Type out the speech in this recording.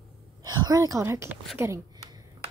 What are they called? I keep forgetting.